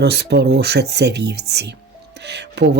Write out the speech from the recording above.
Розпорошаться вівці. По.